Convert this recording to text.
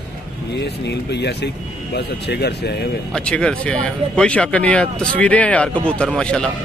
ये सुनील भैया से बस अच्छे घर से आए हुए। अच्छे घर से आए हैं, कोई शक नहीं है। तस्वीरें हैं यार कबूतर माशाल्लाह।